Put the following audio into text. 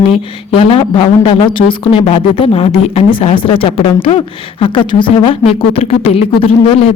ఎలా బాగుండాలో చూసుకునే బాధ్యత నాది అని సహస్ర చెప్పడంతో, అక్క చూసావా నీ కూతురికి పెళ్లి కుదిరిందో లేదో.